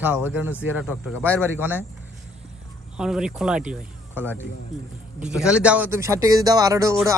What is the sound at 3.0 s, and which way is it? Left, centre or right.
Speech, centre.